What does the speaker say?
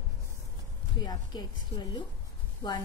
तो ये आपके x की वैल्यू 1।